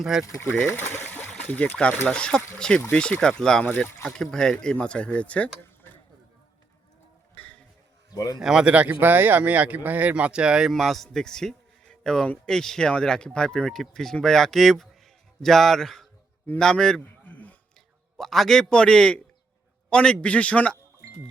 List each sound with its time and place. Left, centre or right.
0.0 s a man's voice: centre
0.4 s speech: centre
0.7 s a sound: left
1.5 s speech: left
3.6 s speech: left
4.0 s speech: centre
7.3 s music: centre
8.1 s speech: left
8.4 s speech: centre
8.7 s speech: centre
10.7 s a man's voice: centre
17.0 s a sound: left
18.2 s a man's voice: centre